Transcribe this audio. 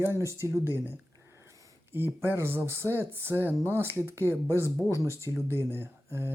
Діяльності людини. І перш за все, це наслідки безбожності людини.